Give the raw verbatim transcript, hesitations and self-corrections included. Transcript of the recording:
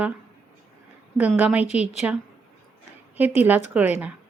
गंगामाईची इच्छा? हे तिलाच कळेना.